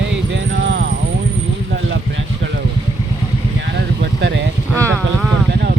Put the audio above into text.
ಇದೇನೋ ಅವ್ನು ಇವಂದಲ್ಲ ಬ್ರಾಂಚ್ಗಳು. ಯಾರಾದ್ರು ಬರ್ತಾರೆ, ಕೆಲಸ ಕಲಿಸ್ಕೊಡ್ತಾನೆ ಅವ್ರು.